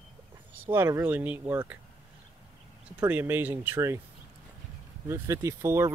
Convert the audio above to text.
It's a lot of really neat work. It's a pretty amazing tree. Route 54,